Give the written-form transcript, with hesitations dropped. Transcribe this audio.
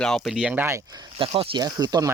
เราไปเลี้ยงได้ แต่ข้อเสียคือต้นไม้